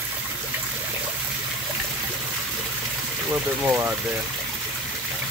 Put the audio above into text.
A little bit more out there.